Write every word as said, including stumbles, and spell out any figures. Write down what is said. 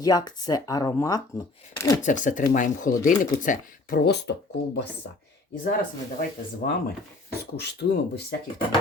Як це ароматно. Ну, це все тримаємо в холодильнику, це просто ковбаса. І зараз ми давайте з вами скуштуємо без всяких там.